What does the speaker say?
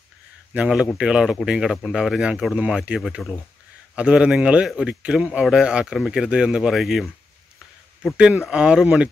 ഞങ്ങളുടെ കുട്ടികൾ അവിടെ കുടുങ്ങി കിടപ്പുണ്ട്, അവരെ ഞങ്ങൾക്ക് അവിടെ നിന്ന് മാറ്റിയേ പറ്റുള്ളൂ, അതുവരെ നിങ്ങൾ ഒരിക്കലും അവിടെ ആക്രമിക്കരുത് എന്ന് പറയുകയും പുടിൻ 6 മണിക്കൂർ.